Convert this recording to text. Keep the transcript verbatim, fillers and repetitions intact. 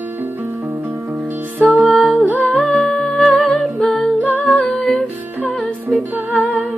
So I let my life pass me by.